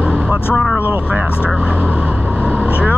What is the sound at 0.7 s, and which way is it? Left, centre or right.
Speech, right.